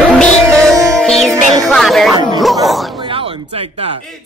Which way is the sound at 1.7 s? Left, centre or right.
Centre.